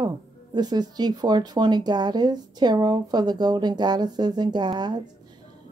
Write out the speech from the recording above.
This is G420 Goddess Tarot for the Golden Goddesses and Gods.